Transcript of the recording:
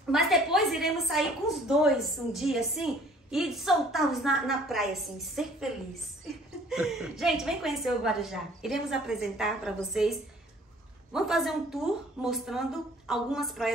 Mas depois iremos sair com os dois um dia assim e soltá-los na praia assim, ser feliz. Gente, vem conhecer o Guarujá. Iremos apresentar para vocês. Vamos fazer um tour mostrando algumas praias.